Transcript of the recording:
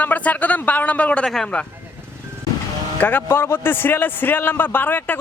Number sir কথা 12 number গোটা দেখাই আমরা। কাকা পরবর্তী সিরিয়ালে সিরিয়াল নাম্বার 12 একটা।